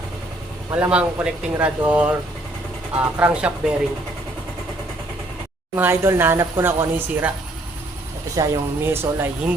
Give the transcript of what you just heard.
Malamang connecting rod or crankshaft bearing. Mga idol, nahanap ko na kung ano yung sira. Ito siya yung Mio Soul.